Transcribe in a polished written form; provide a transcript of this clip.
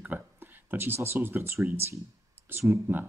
Ta čísla jsou zdrcující, smutná.